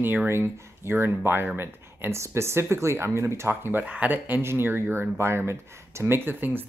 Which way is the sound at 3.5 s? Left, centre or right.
Right.